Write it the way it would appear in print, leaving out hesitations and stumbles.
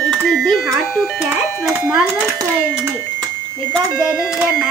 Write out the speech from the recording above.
It will be hard to catch, but small ones I make because there is a